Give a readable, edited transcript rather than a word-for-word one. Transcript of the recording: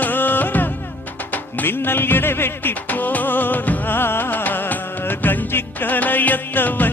மின்னல் இடைவெட்டி போரா கஞ்சி கலையத்த.